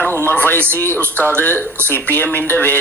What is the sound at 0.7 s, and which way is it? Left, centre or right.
Speech, left.